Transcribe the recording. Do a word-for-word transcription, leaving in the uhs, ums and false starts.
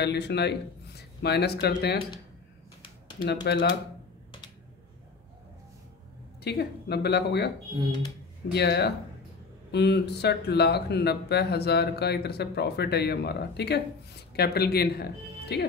Valuation आई, minus करते हैं नब्बे लाख, ठीक है, नब्बे लाख हो गया। ये आया उनसठ लाख नब्बे हज़ार का एक तरह से प्रॉफिट है ये हमारा, ठीक है, कैपिटल गेन है, ठीक है।